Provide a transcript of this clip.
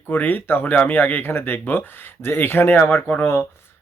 করি, তাহলে আমি আগে এখানে দেখব যে এখানে আমার কোনো